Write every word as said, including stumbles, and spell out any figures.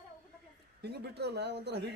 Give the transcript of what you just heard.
ಹಿಂಗೆ ಬಿಟ್ರಲ್ಲ ಒಂಥರ.